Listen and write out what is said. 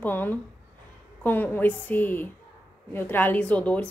Pano com esse neutraliza odores.